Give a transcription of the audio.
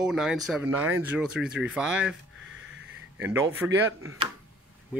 979-0335. And don't forget, we